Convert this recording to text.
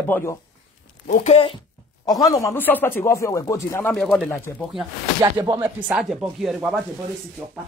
Ajebo yọ. Okay? Ọkhọn ne ọmwa ne u suspect ghe ọ viọ wẹ gold na, na miẹn ghe ọ lele Ajebo khian. Gie Ajebo mwẹ peace, Ajebo gie ẹre, wa vbe Ajebo rre city ọkpa.